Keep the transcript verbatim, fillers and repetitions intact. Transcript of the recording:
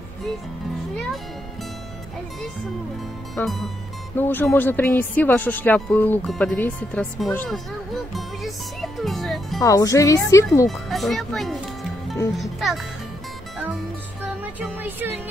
Здесь шляпу, а здесь лук. Ага. Ну, уже можно принести вашу шляпу и лук и подвесить, раз можно. Ну, уже лук висит уже. А, уже висит лук? А шляпа нет. Угу. Так, эм, что, на чем мы еще не